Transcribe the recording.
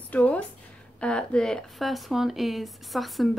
Stores. The first one is Sass &